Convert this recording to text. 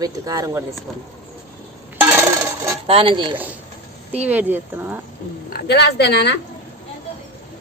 పెట్టు, కారం కూడా తీసుకోండి. స్నానం చేయ. టీ వేడి చేస్తున్నావా? గ్లాస్ దే నాన్న.